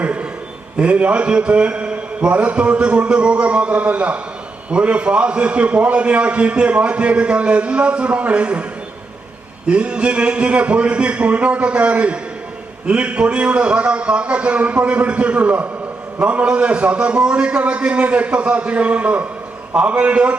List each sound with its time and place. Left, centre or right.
0.0 s a sound: right
0.8 s a man's voice: right
9.6 s a man's voice: right